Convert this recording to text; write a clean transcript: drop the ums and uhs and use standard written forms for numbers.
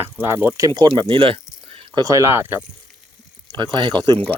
ราดรสเข้มข้นแบบนี้เลย ค่อยๆราดครับ ค่อยๆให้เขาซึมก่อน